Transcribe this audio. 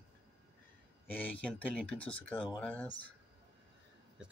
Gente, limpien sus secadoras.